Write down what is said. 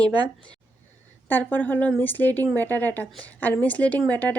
নিবা। তারপর হলো মিসলিডিং মেটাডাটা। আর মিসলিডিং মেটাডাটা।